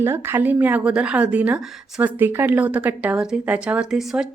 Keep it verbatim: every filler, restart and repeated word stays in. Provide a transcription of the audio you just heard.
खाली मी अगोदर हळदीनं स्वस्तिक काढलं होतं कट्ट्यावरती, त्याच्यावरती स्वच्छ.